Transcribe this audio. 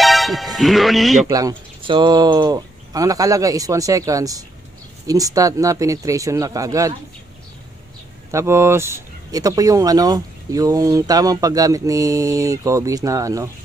Joke lang. So, ang nakalagay is 1 seconds, instant na penetration na kaagad. Tapos, ito po yung ano, yung tamang paggamit ni Kobe na ano.